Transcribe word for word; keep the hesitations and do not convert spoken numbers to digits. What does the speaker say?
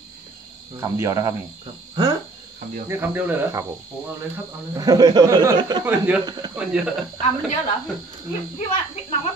คำเดียวนะครับนี่ ครับฮะ คำเดียว นี่คำเดียวเลยเหรอ ครับผม โอ้เอาเลยครับเอาเลย มันเยอะมันเยอะ อ่ะมันเยอะเหรอพี่พี่ว่าพี่น้องว่า